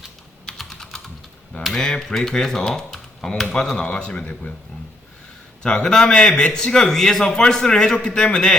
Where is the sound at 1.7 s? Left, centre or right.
Centre.